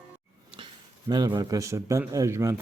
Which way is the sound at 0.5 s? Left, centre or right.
Centre.